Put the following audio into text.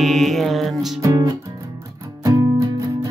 End.